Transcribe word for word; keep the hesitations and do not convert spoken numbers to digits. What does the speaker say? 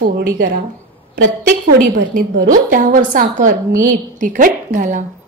फोडी करा. प्रत्येक फोडी भरणीत भरून त्यावर साखर, मीठ, तिखट घाला.